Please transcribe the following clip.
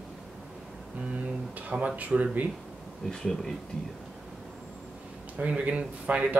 How much would it be? Extra about 80. I mean, we can find it.